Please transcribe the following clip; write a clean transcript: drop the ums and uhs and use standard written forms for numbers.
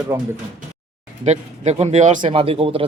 রং দেখুন। দেখুন ভিউয়ার্স, এই মাদি কবুতরের।